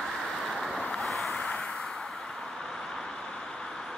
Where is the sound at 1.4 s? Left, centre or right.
Left.